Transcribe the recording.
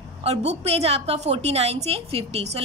और book page आपका 49 से 50। सो।